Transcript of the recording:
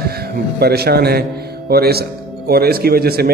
परेशान हैं और इसकी वजह से।